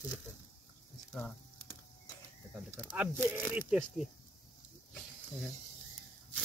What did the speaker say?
इसका Very tasty.